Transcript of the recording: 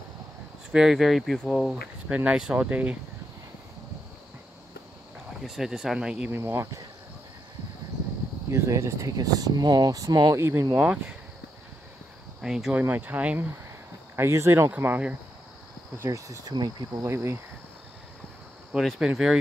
It's very, very beautiful. It's been nice all day. Like I said, just on my evening walk. Usually I just take a small, small evening walk. I enjoy my time. I usually don't come out here because there's just too many people lately. But it's been very,